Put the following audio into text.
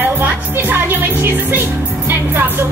I'll watch Titania when she's asleep and grab the